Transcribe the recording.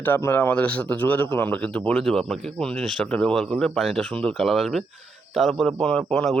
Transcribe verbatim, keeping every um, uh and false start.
এটা আপনারা আমাদের সাথে যোগাযোগ করবেন, আমরা কিন্তু বলে দেবো আপনাকে কোন জিনিসটা আপনি ব্যবহার করলে পানিটা সুন্দর কালার আসবে। তারপরে পোনা পোনাগুলি।